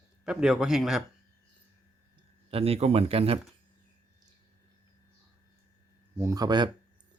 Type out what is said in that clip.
แป๊บเดียวก็แห้งแล้วครับ ด้านนี้ก็เหมือนกันครับ หมุนเข้าไปครับ